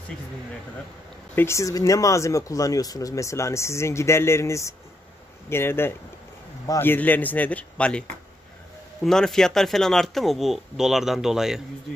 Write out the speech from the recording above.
8.000 liraya kadar. Peki siz ne malzeme kullanıyorsunuz mesela? Hani sizin giderleriniz genelde Bali. Gelirleriniz nedir? Bali. Bunların fiyatları falan arttı mı bu dolardan dolayı?